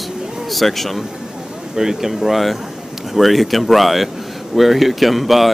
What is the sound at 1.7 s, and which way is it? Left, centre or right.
Speech, centre.